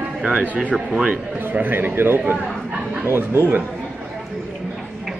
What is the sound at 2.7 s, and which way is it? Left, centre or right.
Speech, right.